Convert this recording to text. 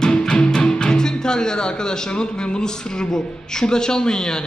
Bütün telleri arkadaşlar, unutmayın, bunun sırrı bu. Şurada çalmayın yani.